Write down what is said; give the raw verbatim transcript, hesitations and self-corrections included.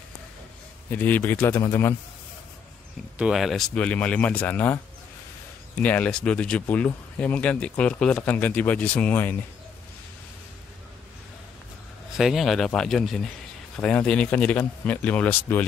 Jadi begitulah teman-teman. Itu A L S dua lima lima di sana. Ini A L S dua tujuh puluh. Ya mungkin nanti keluar-keluar akan ganti baju semua ini. Sayangnya nggak ada Pak John di sini. Katanya nanti ini kan jadi kan lima belas dua puluh lima.